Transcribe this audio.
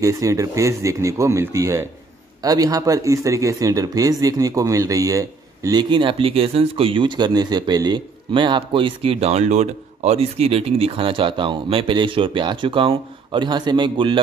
से इंटरफेस देखने को मिलती है। अब यहाँ पर इस तरीके से इंटरफेस देखने को मिल रही है, लेकिन एप्लीकेशंस को यूज करने से पहले मैं आपको इसकी डाउनलोड और इसकी रेटिंग दिखाना चाहता हूँ। मैं प्ले स्टोर पे आ चुका हूँ और यहाँ से मैं गुल्लक।